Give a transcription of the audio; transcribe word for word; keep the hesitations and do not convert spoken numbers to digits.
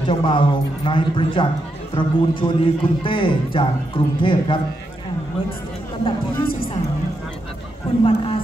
เจ้าบ่าวนายประจักษ์ตระกูลชวดีคุณเต้จากกรุงเทพครับ ค่ะ Next ลำดับที่ ยี่สิบสาม คุณวันอา